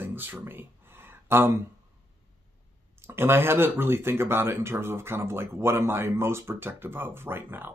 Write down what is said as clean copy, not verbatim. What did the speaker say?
Things for me. And I had to really think about it in terms of kind of like, what am I most protective of right now?